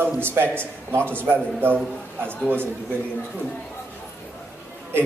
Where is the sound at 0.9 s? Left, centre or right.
Right.